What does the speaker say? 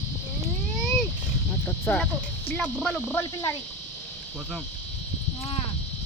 అట్లా. పిల్ల బుర్రలు బుర్రలు పిల్ల అది. కోసం. ఆ.